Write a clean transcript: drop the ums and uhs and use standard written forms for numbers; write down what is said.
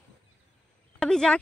अभी जाके।